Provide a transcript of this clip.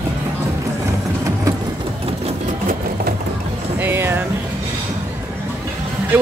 And it